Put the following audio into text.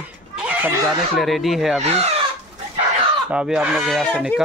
सब जाने के लिए रेडी है अभी। तो अभी हम लोग यहाँ से निकल।